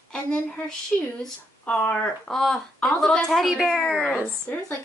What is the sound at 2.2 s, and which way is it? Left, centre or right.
A woman's voice, centre.